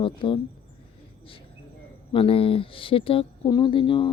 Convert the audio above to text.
রতন, মানে সেটা কোনোদিনও।